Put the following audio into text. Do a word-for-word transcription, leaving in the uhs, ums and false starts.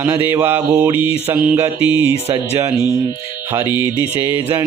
ज्ञानदेवा गोडी संगती सज्जनी, हरी दिसे जणी.